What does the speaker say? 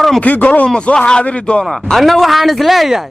Kii goluhu ma soo xaadiri doonaa? Anna waxaan is leeyahay.